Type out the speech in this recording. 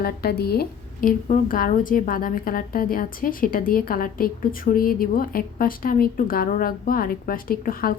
কালারটা দিয়ে। এরপর গাঢ় যে বাদামি কালারটা আছে সেটা দিয়ে কালারটা একটু ছড়িয়ে দিব। এক পাশটা আমি একটু গাঢ় রাখবো, আরেক পাশটা একটু হালকা।